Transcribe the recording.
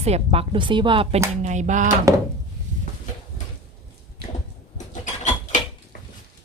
เสียบปลั๊กดูซิว่าเป็นยังไงบ้าง